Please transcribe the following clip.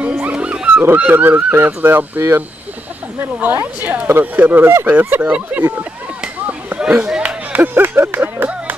Little kid with his pants down peeing. Little what? Little kid with his pants down peeing.